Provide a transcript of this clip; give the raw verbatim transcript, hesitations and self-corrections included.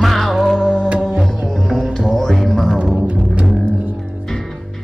Mao, thôi mao.